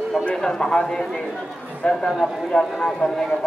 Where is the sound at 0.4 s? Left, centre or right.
Centre.